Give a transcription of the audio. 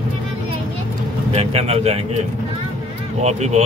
ढेंकानाल जाएंगे। वो अभी बहुत।